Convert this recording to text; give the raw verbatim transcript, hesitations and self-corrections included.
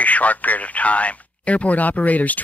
Short period of time. Airport operators.